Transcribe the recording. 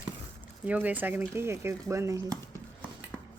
યોગેશ આગળ કહીએ કેવું બને છે.